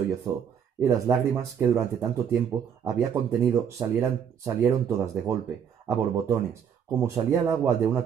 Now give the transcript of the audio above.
Sollozó, y las lágrimas que durante tanto tiempo había contenido salieron todas de golpe, a borbotones, como salía el agua de una.